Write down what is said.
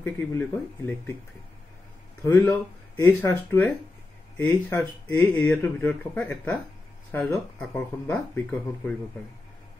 কি বুলি কয়? Electric field. ধৰি লওক এই চাৰ্জটোৱে এই এৰিয়াটোৰ ভিতৰত থকা এটা চাৰ্জক আকৰ্ষণ বা বিকৰ্ষণ কৰিব পাৰে।